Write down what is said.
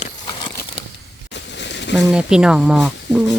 เบิ่งแหน่พี่น้องหมอก